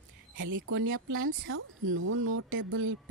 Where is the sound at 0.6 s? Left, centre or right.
Right.